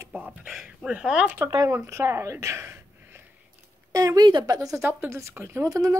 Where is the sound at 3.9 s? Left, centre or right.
Right.